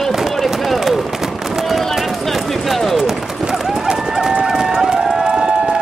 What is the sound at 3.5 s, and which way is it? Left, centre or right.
Horse, centre.